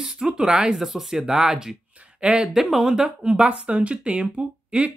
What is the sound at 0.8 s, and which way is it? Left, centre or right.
Speech, centre.